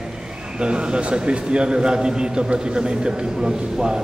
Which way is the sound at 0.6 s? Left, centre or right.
Right.